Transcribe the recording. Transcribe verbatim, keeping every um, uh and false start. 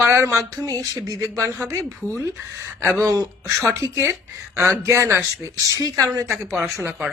করার মাধ্যমে সে বিবেকবান হবে, ভুল এবং সঠিকের জ্ঞান আসবে, সেই কারণে তাকে পড়াশোনা করা।